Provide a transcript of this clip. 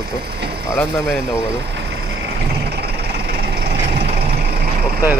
ಆಳಂದ ಮೇಲಿಂದ ಹೋಗೋದು. ಹೋಗ್ತಾ ಇದೆ.